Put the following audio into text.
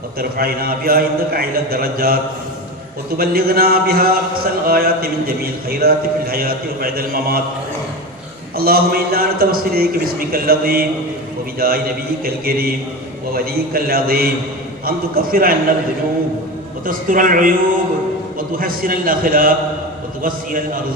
وترفعنا بها عندك إلى الدرجات، وتبلغنا بها أقصى الغايات من جميع الخيرات في الحياة وبعد الممات. اللهم إنا نتوسل إليك باسمك العظيم وبجاه نبيك الكريم ووليك العظيم أن تكفر عنا الذنوب وتستر العيوب وتحسن الأخلاق وتوسع الأرزاق.